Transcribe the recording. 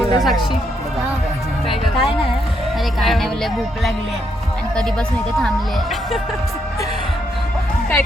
साक्षी, काय करते? काय नाही, अरे काय नाही, मला भूक लागली आणि कधीपासून इथे थांबले. काय?